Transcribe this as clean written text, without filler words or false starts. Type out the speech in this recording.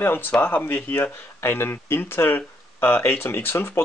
Und zwar haben wir hier einen Intel Atom X5